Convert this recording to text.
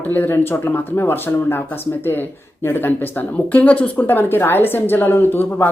లేదా రెండు చోట్ల మాత్రమే వర్షాలు ఉండే అవకాశం అయితే నేడు కనిపిస్తాను. ముఖ్యంగా చూసుకుంటే మనకి రాయలసీమ జిల్లాలోని తూర్పు